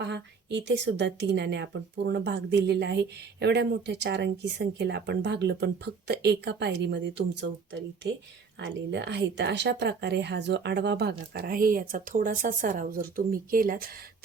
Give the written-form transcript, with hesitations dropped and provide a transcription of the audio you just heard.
पहा, इथे सुद्धा 3ने आपण पूर्ण भाग दिलेला आहे. एवढ्या मोठ्या 4 अंकी संख्येला आपण भागलं, पण फक्त एका पायरीमध्ये तुमचं उत्तर इथे आलेलं आहे. तर अशा प्रकारे हा जो आडवा भागाकार आहे याचा थोडासा सराव जर तुम्ही केलात.